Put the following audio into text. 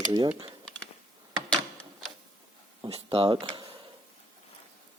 Як. Ось так.